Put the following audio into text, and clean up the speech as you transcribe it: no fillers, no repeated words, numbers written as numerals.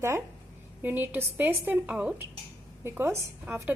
That you need to space them out, because after